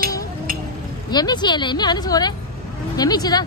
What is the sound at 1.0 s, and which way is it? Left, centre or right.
A woman's voice, centre.